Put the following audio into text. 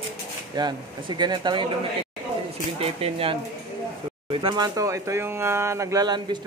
Yan. Kasi ganyan talaga yung Dometic 7018 yan. So, ito naman to, ito yung naglalandbis.